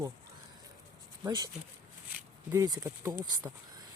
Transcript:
Бачите? Дивіться, яка товста.